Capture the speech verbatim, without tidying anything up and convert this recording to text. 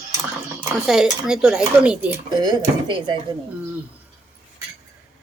เอาใส่ในตัวไหนตัวนี้ติ เออก็สิเทใส่ตัวนี้ อืม